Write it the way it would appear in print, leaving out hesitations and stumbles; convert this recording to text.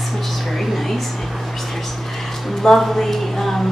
Which is very nice. And of course there's lovely